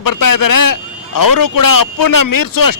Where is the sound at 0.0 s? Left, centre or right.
Left.